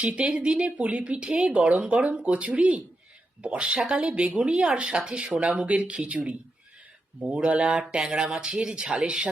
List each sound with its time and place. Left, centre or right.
0.0 s speech: right